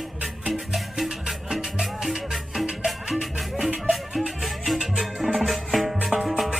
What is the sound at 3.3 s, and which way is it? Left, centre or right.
Music, centre.